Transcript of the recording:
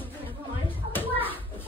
Never mind.